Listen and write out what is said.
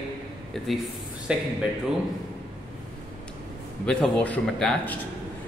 Is the second bedroom with a washroom attached.